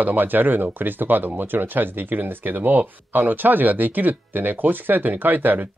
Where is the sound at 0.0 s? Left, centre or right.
Right.